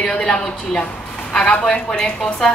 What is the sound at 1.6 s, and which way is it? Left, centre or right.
Speech, centre.